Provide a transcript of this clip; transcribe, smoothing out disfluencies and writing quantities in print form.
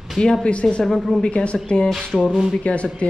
ये आप इसे सर्वेंट रूम भी कह सकते हैं, स्टोर रूम भी कह सकते हैं।